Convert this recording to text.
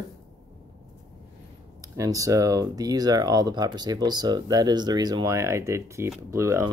And so these are all the Pauper staples. So that is the reason why I did keep blue.